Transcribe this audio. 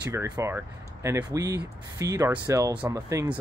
you very far. And if we feed ourselves on the things